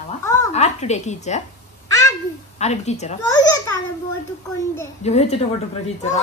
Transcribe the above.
Art today teacher? Arabi teacher. போட்டுக்கொண்டு. ஜோதிச்சிட்ட போட்டுக்கிற டீச்சரா?